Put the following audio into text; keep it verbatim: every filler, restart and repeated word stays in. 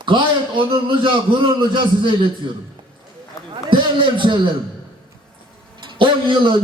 Gayet onurluca, gururluca size iletiyorum. Değerli hemşehrilerim, on yıl önce